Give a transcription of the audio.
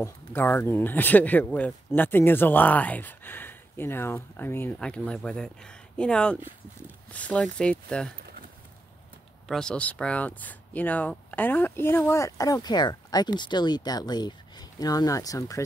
garden where nothing is alive. You know, I mean, I can live with it. You know, slugs ate the Brussels sprouts. You know, you know what? I don't care. I can still eat that leaf. You know, I'm not some